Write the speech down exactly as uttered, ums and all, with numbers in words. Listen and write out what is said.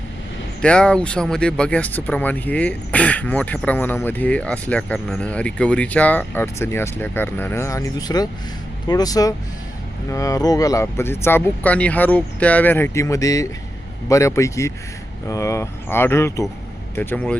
त्या ऊसामध्ये बगॅसचं प्रमाण हे मोठ्या प्रमाणामध्ये असल्याकारणानं, रिकव्हरीच्या अडचणी असल्याकारणानं आणि दुसरं थोडंसं रोगाला म्हणजे चाबूक कानी हा रोग त्या व्हरायटीमध्ये बऱ्यापैकी आढळतो. त्याच्यामुळं.